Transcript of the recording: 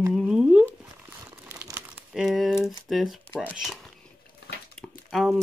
Is this brush.